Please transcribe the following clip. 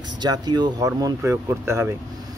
জাতীয় হরমোন প্রয়োগ করতে হবে।